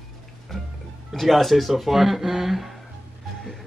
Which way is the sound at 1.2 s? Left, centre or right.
Centre.